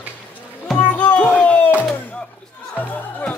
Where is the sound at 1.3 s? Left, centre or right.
Left.